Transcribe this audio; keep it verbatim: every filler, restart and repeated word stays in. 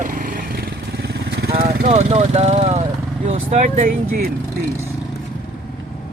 Ah, no, no, the you start the engine, please.